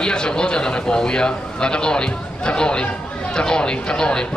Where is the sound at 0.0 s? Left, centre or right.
Centre.